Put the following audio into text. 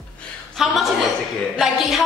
How much is it? Ticket. Like, how